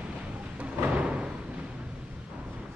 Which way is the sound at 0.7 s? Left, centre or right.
Right.